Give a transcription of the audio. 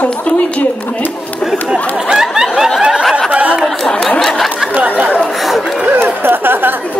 Strój dzienny. Polecamy.